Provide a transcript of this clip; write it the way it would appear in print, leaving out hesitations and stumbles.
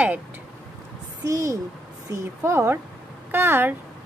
C, C for car.